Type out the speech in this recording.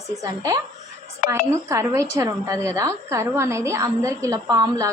అంటే spine curvature ఉంటుంది కదా, కర్వ్ అనేది అందరికి ఇలా పామ్ లాగా.